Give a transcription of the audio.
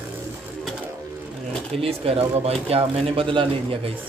अखिलेश कह रहा होगा भाई क्या मैंने बदला ले लिया गाइस।